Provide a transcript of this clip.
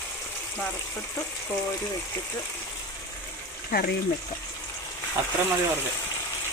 വറുത്തിട്ട് കോരി വെച്ചിട്ട് കറിയും വെക്കാം. അത്ര മതി പറഞ്ഞത്.